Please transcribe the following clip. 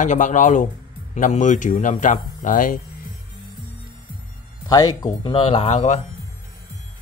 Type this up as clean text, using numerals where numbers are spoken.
Cho bác đó luôn 50 triệu 500. Đấy, thấy cuộc nó lạ không các bác?